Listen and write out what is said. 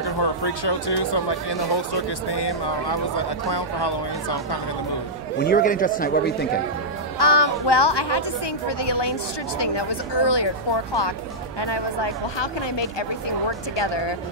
Horror Freak Show too, so I'm like in the whole circus theme. I was a clown for Halloween, so I'm kind of in the mood. When you were getting dressed tonight, what were you thinking? Well, I had to sing for the Elaine Stritch thing that was earlier at 4 o'clock, and I was like, well, how can I make everything work together?